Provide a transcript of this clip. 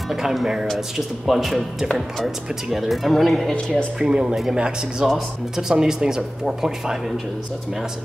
A chimera. It's just a bunch of different parts put together. I'm running the HKS Premium Legamax exhaust, and the tips on these things are 4.5 inches. That's massive.